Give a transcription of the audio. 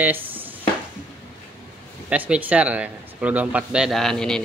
Tes mixer 1024B dan ini.